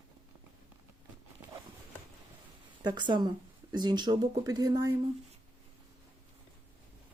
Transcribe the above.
Так само з іншого боку підгинаємо.